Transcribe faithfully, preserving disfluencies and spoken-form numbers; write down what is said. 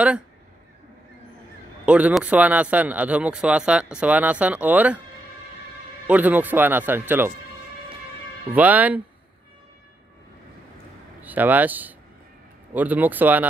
ऊर्ध्वमुख स्वानासन, अधोमुख स्वानासन और ऊर्ध्वमुख स्वानासन। चलो वन, शाबाश, ऊर्ध्वमुख स्वानासन।